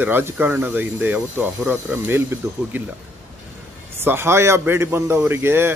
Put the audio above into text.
ರಾಜಕಾರಣದ ಹಿಂದೆ ಯಾವತ್ತೂ ಅಹೋರಾತ್ರ ಮೇಲ್ಬಿದ್ದು ಹೋಗಿಲ್ಲ. ಸಹಾಯ ಬೇಡಿ ಬಂದವರಿಗೆ.